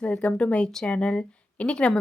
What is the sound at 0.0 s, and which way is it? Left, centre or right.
Speech, centre.